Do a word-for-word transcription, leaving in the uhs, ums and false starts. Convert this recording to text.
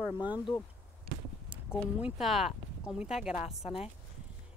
Formando com muita, com muita graça, né?